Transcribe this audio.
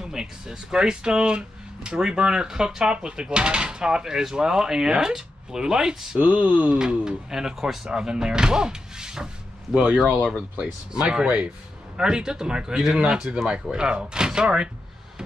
Who makes this? Greystone 3-burner cooktop with the glass top as well, and blue lights. Ooh. And of course the oven there as well. Well, you're all over the place. Sorry. Microwave. I already did the microwave. You did not do the microwave. Oh, sorry.